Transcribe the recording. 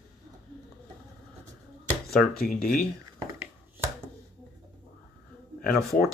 13D, and a 14.